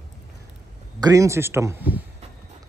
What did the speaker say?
Green system.